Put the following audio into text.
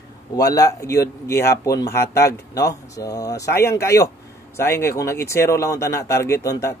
Wala gyud gihapon mahatag, no? So sayang kayo. Sayang kay kung nag 8-0 lang unta na target unta.